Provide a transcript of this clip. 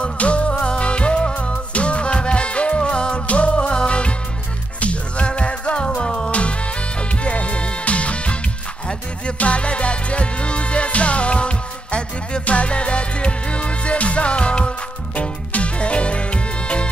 Gold, gold, silver and gold, gold, silver and gold. Oh yeah. And if you follow that, you lose your soul. And if you follow that, you lose your soul. Yeah.